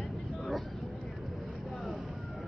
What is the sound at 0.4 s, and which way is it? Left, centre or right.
Vehicle, centre.